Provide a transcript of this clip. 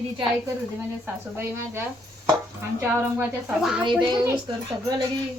तिची आई करत होती, माझ्या सासूबाई, माझ्या आमच्या औरंगाबादच्या सासूबाई ते तर सगळं लगे.